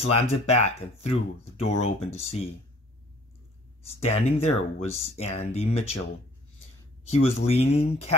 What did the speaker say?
Slammed it back and threw the door open to see. Standing there was Andy Mitchell. He was leaning.